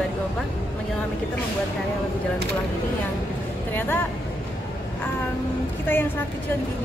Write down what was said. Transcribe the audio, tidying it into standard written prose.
Apa, mengilhami kita membuat karya lagu Jalan Pulang ini yang ternyata kita yang sangat kecil di dunia.